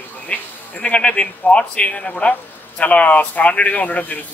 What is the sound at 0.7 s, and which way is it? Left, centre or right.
Speech, left.